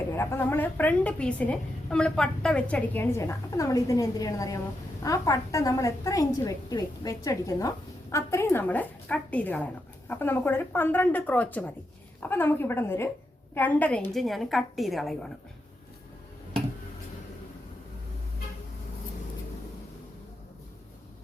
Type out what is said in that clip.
അപ്പം നമ്മൾ ഫ്രണ്ട് പീസിന് നമ്മൾ പട്ട വെച്ചടിക്കുകയാണ് ചെയ്യണം. അപ്പം നമ്മൾ ഇതിന് എന്തിനാണെന്ന് അറിയാമോ? ആ പട്ട നമ്മൾ എത്ര ഇഞ്ച് വെച്ചടിക്കുന്നോ അത്രയും നമ്മൾ കട്ട് ചെയ്ത് കളയണം. അപ്പം നമുക്കിവിടെ ഒരു 12 ക്രോച്ച് മതി. അപ്പം നമുക്കിവിടെ നിന്നൊരു 2.5 ഇഞ്ച് ഞാൻ കട്ട് ചെയ്ത് കളയുവാണ്.